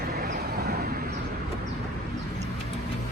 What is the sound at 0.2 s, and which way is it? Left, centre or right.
Vehicle, right.